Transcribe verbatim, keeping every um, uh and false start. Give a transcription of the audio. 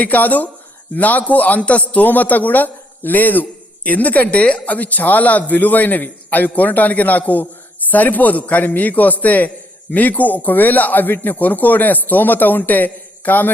కాదు, నాకు అంత స్తోమత కూడా లేదు. ఎందుకంటే అవి చాలా విలువైనవి, అవి కొనటానికి నాకు సరిపోదు. కానీ మీకు వస్తే, మీకు ఒకవేళ వీటిని కొనుక్కోనే స్తోమత ఉంటే కామెంట్.